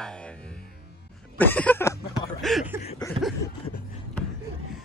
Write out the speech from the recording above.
All right.